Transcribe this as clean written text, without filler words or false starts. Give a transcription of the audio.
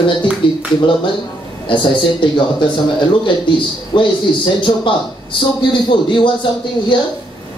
Alternative development, as I said, take your hotel somewhere. And look at this. Where is this? Central Park. So beautiful. Do you want something here?